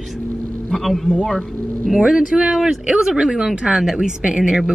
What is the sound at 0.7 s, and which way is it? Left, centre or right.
Speech, centre.